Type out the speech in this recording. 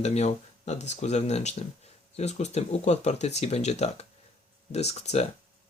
Miał na dysku zewnętrznym. W związku z tym układ partycji będzie tak. Dysk C.